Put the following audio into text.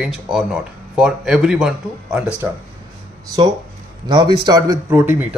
Or not, for everyone to understand. So now we start with Protimeter.